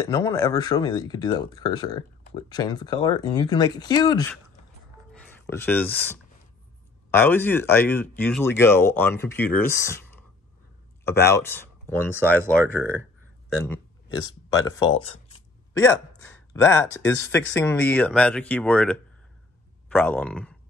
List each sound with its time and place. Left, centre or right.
0.0 s a man's voice: centre
16.6 s speech: centre